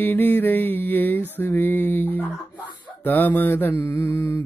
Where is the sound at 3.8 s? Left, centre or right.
Left.